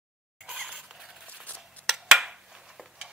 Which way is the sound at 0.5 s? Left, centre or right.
Centre.